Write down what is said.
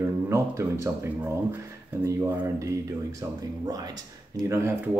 You're not doing something wrong and that you are indeed doing something right, and you don't have to